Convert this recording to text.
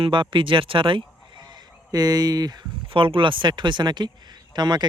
বা পিজিআর ছাড়াই এই ফলগুলা সেট হয়েছে নাকি, এটা আমাকে।